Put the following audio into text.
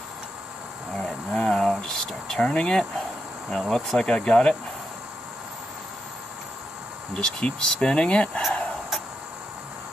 Alright, now just start turning it. Now it looks like I got it. And just keep spinning it.